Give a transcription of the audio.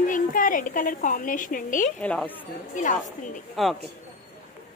ఇంకా red colour combination అండి. ఇలా వస్తుంది. ఇలా వస్తుంది. ఓకే.